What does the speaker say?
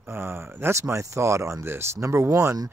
That's my thought on this. Number one,